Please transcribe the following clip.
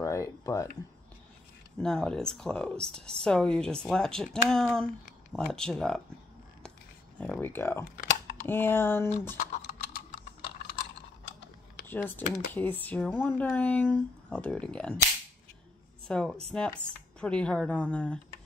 Right, but now it is closed. So you just latch it down, latch it up. There we go. And just in case you're wondering, I'll do it again. So snaps pretty hard on there.